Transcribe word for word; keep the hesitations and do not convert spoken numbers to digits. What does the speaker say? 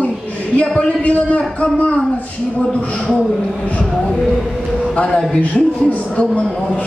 Я полюбила наркомана с его душой неживой. Она бежит из дома ночью.